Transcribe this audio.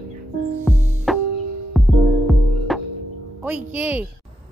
Oye.